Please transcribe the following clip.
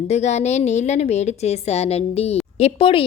ముందుగానే నీళ్లను వేడి చేశానండి. ఇప్పుడు.